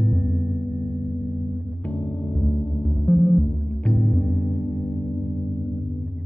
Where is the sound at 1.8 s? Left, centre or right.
Left.